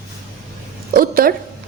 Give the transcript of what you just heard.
উত্তর।